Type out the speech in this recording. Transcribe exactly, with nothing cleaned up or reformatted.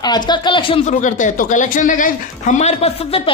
आज का कलेक्शन शुरू करते हैं। तो कलेक्शन है गाइस हमारे पास सबसे।